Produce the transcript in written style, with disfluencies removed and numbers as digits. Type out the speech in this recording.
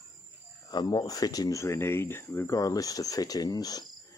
And what fittings we need, we've got a list of fittings.